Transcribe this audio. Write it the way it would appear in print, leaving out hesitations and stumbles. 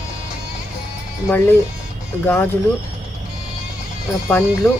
మళ్ళీ గాజులు, పండ్లు.